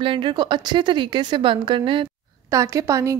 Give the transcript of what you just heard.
Blender को अच्छे तरीके से बंद करना है ताकि पानी।